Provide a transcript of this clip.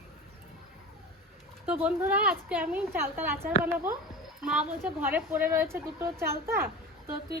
তো বন্ধুরা, আজকে আমি চালতার আচার বানাবো। মা বলছে ঘরে পড়ে রয়েছে দুটো চালতা, তো তুই